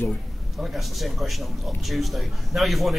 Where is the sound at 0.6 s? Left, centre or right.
Centre.